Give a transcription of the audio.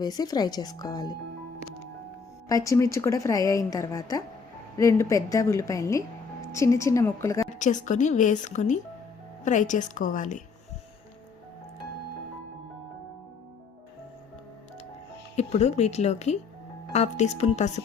వేసి ఫ్రై చేసుకోవాలి. పచ్చిమిర్చి కూడా ఫ్రై అయిన తర్వాత 2 పెద్ద ఉల్లిపాయల్ని చిన్న చిన్న ముక్కలుగా కట్ చేసుకొని వేసుకొని ఫ్రై చేసుకోవాలి. ఇప్పుడు వీటిలోకి half tea spoon పసుపు.